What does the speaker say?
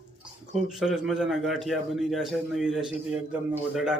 ખૂબ સરસ મજાના ગાંઠિયા બની રહ્યા છે. નવી રેસીપી, એકદમ નવો ધડાકો.